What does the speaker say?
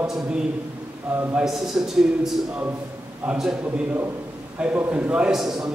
To be vicissitudes of object libido. Hypochondriasis, on